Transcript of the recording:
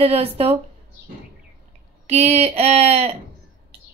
दोस्तों कि।